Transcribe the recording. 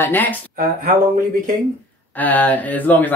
Next. How long will you be king? As long as